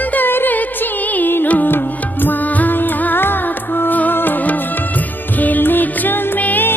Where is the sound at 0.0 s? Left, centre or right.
Left.